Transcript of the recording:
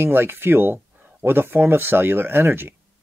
Like fuel or the form of cellular energy.